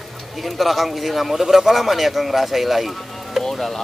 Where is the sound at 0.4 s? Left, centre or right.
Centre.